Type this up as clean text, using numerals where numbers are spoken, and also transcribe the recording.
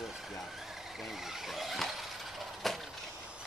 Doppia.